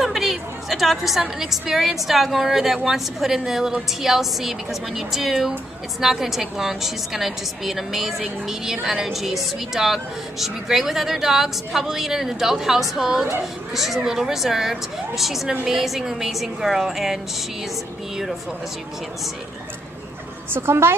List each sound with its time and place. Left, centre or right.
0.0 s a woman's voice: centre
20.5 s a woman's voice: right